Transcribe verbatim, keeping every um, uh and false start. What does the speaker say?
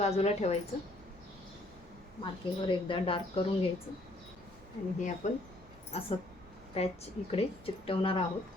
बाजूला ठेवायचं. मार्किंगवर एकदा डार्क करून घ्यायचं आणि हे आपण असं पॅच इकडे चिकटवणार आहोत.